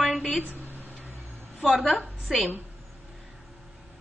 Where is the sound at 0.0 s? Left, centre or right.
Centre.